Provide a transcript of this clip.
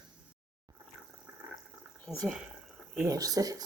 এই যে এই আসছে।